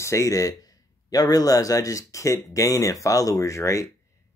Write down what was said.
Say that. Y'all realize I just kept gaining followers, right?